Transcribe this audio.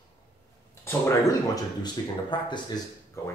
So what I really want you to do, speaking of practice, is go